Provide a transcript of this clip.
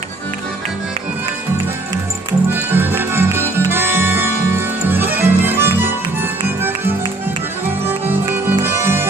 (no speech)